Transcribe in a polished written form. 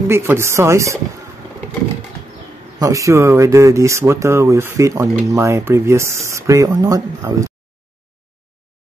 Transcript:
Big for the size. Not sure whether this bottle will fit on my previous spray or not. I will.